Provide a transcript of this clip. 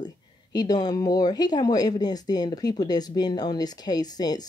He doing more. He got more evidence than the people that's been on this case since.